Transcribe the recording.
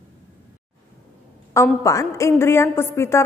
4. Indrian Puspita.